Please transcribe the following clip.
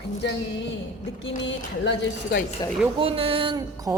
굉장히 느낌이 달라질 수가 있어요. 요거는